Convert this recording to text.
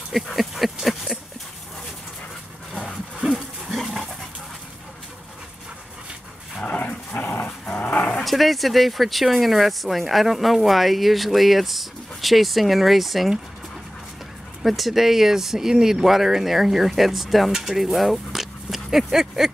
Today's the day for chewing and wrestling. I don't know why. Usually it's chasing and racing. But today is, you need water in there. Your head's down pretty low.